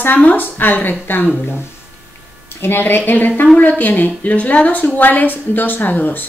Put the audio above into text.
Pasamos al rectángulo. El rectángulo tiene los lados iguales 2 a 2.